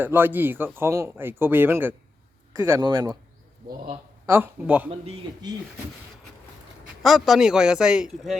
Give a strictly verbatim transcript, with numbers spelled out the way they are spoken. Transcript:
รอยยี่ของไอ้โกเบมันก็คือกันบ่แม่นบ่ บ่ เอ้าบ่ มันดีกับจี้ เอ้าตอนนี้ข่อยก็ใส่ ชุดแพ